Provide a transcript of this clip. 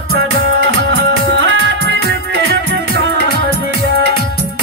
दिल के।